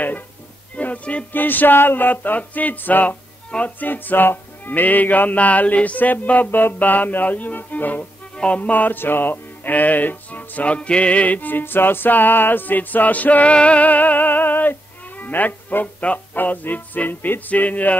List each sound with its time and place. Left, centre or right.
0.7 s music: left
1.3 s music: left